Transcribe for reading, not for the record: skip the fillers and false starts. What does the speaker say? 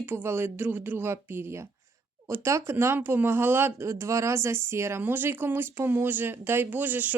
Друг друга пір'я. Отак нам помагала два рази сера. Може, й комусь поможе. Дай Боже, що.